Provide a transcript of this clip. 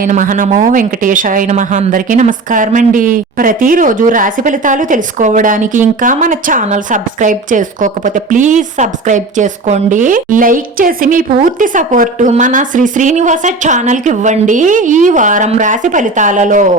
నమః. నమో వెంకటేశాయ నమః. అందరికీ నమస్కారం అండి. ప్రతిరోజు రాశి ఫలితాలు తెలుసుకోవడానికి ఇంకా మన ఛానల్ సబ్స్క్రైబ్ చేసుకోకపోతే ప్లీజ్ సబ్స్క్రైబ్ చేసుకోండి. లైక్ చేసి మీ పూర్తి సపోర్ట్ మన శ్రీ శ్రీనివాస ఛానల్ కి ఇవ్వండి. ఈ వారం రాశి ఫలితాలలో.